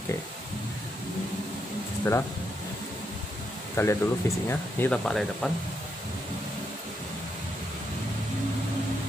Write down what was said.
Oke, setelah kita lihat dulu fisiknya, ini tampak dari depan.